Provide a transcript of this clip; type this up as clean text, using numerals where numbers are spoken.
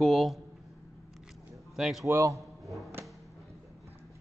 Cool. Thanks, Will.